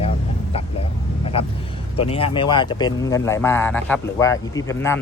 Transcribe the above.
แล้วนะตัดแล้วนะครับ ตัวนี้ฮะไม่ว่าจะเป็นเงินไหลมานะครับ หรือว่า EP เพมนัม